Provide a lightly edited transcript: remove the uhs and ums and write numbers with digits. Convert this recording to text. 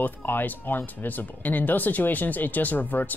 Both eyes aren't visible. And in those situations, it just reverts